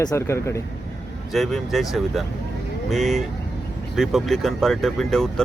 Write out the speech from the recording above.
सरकारकडे. जय भीम, जय संविधान. मी Republican party of India उत्तर.